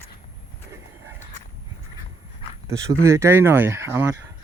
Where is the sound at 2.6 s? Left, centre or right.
Centre.